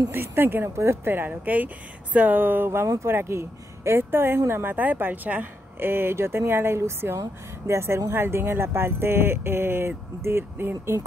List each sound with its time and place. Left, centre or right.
0.1 s speech: right